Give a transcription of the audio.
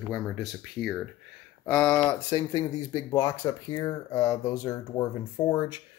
Dwemer disappeared. Same thing with these big blocks up here. Those are Dwarven Forge.